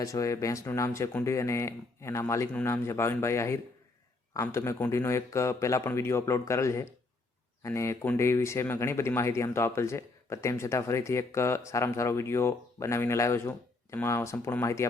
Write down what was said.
છો એ ભેંસનું નામ છે કુંઢી અને એના માલિકનું નામ છે ભાવિનભાઈ આહિર. આમ તો મેં કુંઢીનો એક પહેલાં પણ વિડીયો અપલોડ કરેલ છે અને કુંઢી વિશે મેં ઘણી બધી માહિતી આમ તો આપેલ છે, પણ તેમ છતાં ફરીથી એક સારામાં સારો વિડીયો બનાવીને લાવ્યો છું, જેમાં સંપૂર્ણ માહિતી.